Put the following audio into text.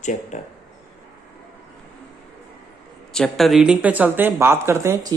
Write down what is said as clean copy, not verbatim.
Chapter. Chapter reading पे चलते हैं, बात करते हैं।